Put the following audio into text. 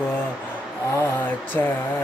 Acha.